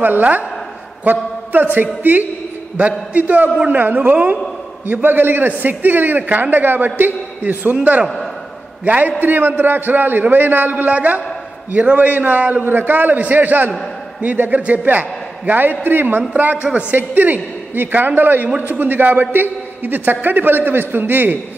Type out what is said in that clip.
వల్ల కొత్త శక్తి, భక్తితో కూడిన అనుభవం ఇవ్వగలిగిన శక్తి కలిగిన కాండ కాబట్టి ఇది సుందరం. గాయత్రి మంత్రాక్షరాలు 24 లాగా 24 రకాల విశేషాలు మీ దగ్గర చెప్పా. గాయత్రి మంత్రాక్షర శక్తిని ఈ కాండలో ఇముడ్చుకుంది కాబట్టి ఇది చక్కటి ఫలితం ఇస్తుంది.